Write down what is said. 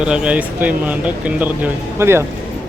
Ice cream വേണ്ട, Kinder Joy മതിയാ?